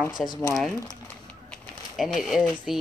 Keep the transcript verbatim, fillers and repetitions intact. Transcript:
Counts as one. And it is the